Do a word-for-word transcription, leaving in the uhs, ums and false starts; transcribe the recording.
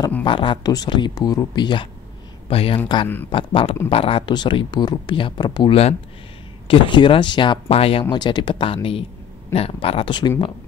empat ratus ribu rupiah. Bayangkan empat ratus ribu rupiah per bulan. Kira-kira siapa yang mau jadi petani? Nah, empat ratus lima.